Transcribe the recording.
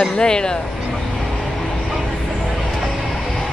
很累了。